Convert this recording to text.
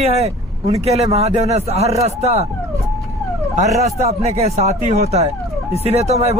है उनके लिए महादेव ने हर रास्ता अपने के साथ ही होता है। इसीलिए तो मैं।